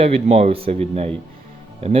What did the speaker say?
Я відмовився від неї. Не